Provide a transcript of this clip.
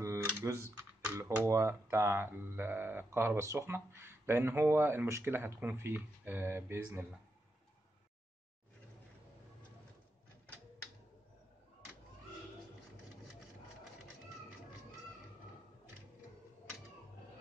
الجزء اللي هو بتاع الكهرباء السخنة، لأن هو المشكلة هتكون فيه بإذن الله.